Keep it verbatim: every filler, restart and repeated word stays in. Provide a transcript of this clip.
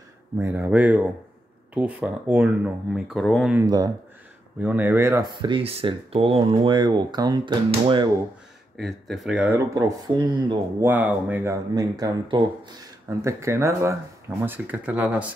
Mira, veo estufa, horno, microondas, veo nevera, freezer, todo nuevo, counter nuevo, este fregadero profundo. Wow, me, me encantó. Antes que nada, vamos a decir que esta es la.